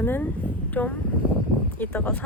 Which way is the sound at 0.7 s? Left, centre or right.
Centre.